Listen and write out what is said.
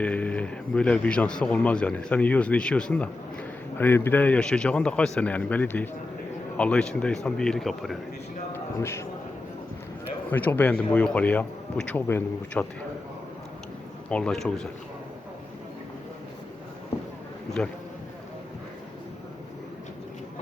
Böyle vicdansızlık olmaz yani. Sen yiyorsun, içiyorsun da. Hani bir de yaşayacağın da kaç sene yani belli değil. Allah için de insan bir iyilik yapar yani. Yanlış. Ben çok beğendim bu yukarıya. Bu çok beğendim bu çatıyı. Vallahi çok güzel. Güzel.